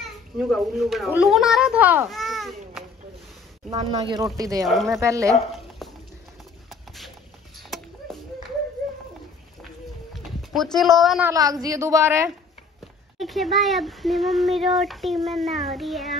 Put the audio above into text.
उल्लू बना रहा था। नाना की रोटी दे आऊं मैं पहले। पूछी लोवे ना लाग जी दोबारा। देखिए भाई, अपनी मम्मी रोटी बना रही है।